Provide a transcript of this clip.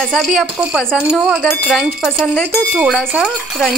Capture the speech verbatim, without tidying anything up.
ऐसा भी आपको पसंद हो, अगर क्रंच पसंद है तो थोड़ा सा क्रंच।